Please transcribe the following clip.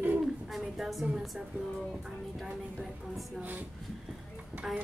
I'm a thousand winds that blow. I'm a diamond glint on snow. I